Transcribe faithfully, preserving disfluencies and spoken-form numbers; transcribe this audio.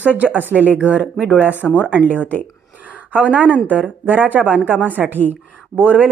सुसज्ज असलेले घर मी डोळ्यासमोर आणले होते. हवनानंतर घराच्या बांधकामासाठी बोरवेल.